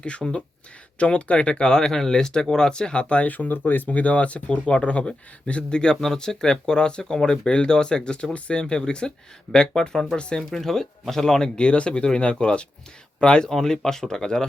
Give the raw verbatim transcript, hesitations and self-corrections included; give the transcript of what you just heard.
কি সুন্দর চমৎকার একটা কালার। এখানে লেসটা করা আছে, হাতায় সুন্দর করে স্মোকি দেওয়া আছে, ফোর কোয়ার্টার হবে। নিচের দিকে আপনার হচ্ছে ক্র্যাপ করা আছে, কোমরে বেল্ট দেওয়া আছে, অ্যাডজাস্টেবল, সেম ফেব্রিক্সের। Back part, front part same print হবে। মাশাআল্লাহ, অনেক গের আছে, ভিতরে ইনার করা আছে। প্রাইস অনলি পাঁচশো টাকা। যারা।